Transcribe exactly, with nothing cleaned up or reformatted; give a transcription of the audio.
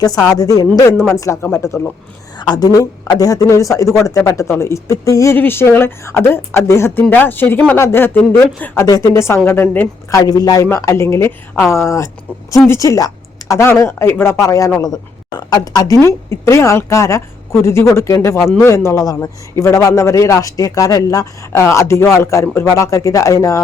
സാധ്യതയുണ്ട് എന്ന് മനസ്സിലാക്കാൻ പറ്റത്തുള്ളൂ. അതിന് അദ്ദേഹത്തിന് ഒരു ഇത് കൊടുത്തേ പറ്റത്തുള്ളൂ. ഇപ്പോഴത്തെ ഈ ഒരു വിഷയങ്ങൾ അത് അദ്ദേഹത്തിന്റെ, ശരിക്കും പറഞ്ഞാൽ അദ്ദേഹത്തിന്റെയും അദ്ദേഹത്തിന്റെ സംഘടനയുടെയും കഴിവില്ലായ്മ, അല്ലെങ്കിൽ ചിന്തിച്ചില്ല, അതാണ് ഇവിടെ പറയാനുള്ളത്. അതിന് ഇത്രയും ആൾക്കാരെ കുരുതി കൊടുക്കേണ്ടി വന്നു എന്നുള്ളതാണ്. ഇവിടെ വന്നവർ രാഷ്ട്രീയക്കാരല്ല, അധികം ആൾക്കാരും. ഒരുപാട് ആൾക്കാർക്ക് ഇത്.